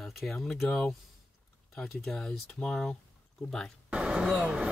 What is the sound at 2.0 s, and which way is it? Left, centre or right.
Speech, centre.